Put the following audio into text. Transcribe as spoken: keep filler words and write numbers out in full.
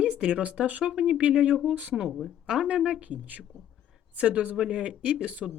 Ніздрі розташовані біля його основи, а не на кінчику. Це дозволяє ібісу.